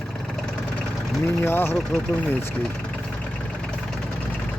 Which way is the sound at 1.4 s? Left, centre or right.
Left.